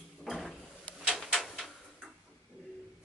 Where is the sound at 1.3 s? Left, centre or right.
Centre.